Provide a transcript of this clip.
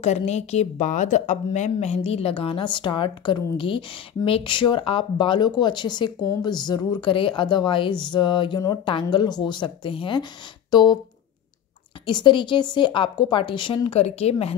करने के बाद अब मैं मेहंदी लगाना स्टार्ट करूँगी। मेक श्योर आप बालों को अच्छे से कोम्ब ज़रूर करें, otherwise tangle हो सकते हैं। तो इस तरीके से आपको पार्टीशन करके मेहंदी।